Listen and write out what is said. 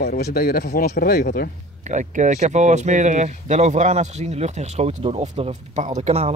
Pyro is het hier even voor ons geregeld hoor. Kijk, ik heb wel eens meerdere Della Ovrana's gezien, de lucht ingeschoten door de of door bepaalde kanalen.